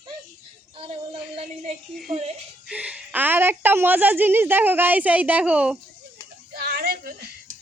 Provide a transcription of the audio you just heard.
আরে OLA OLA নিয়ে কি করে? আর একটা মজার জিনিস দেখো গাইস, এই দেখো। আরে।